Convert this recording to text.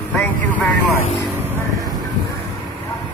Thank you very much.